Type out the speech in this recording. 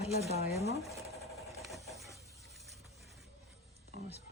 Заглядаємо. Ось.